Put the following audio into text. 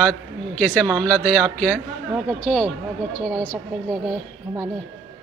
कैसे मामला थे आपके? बहुत अच्छे रहे, सब कुछ ले गए घुमाने।